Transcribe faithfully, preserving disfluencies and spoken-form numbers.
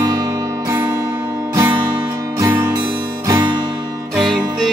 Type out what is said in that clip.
Ain't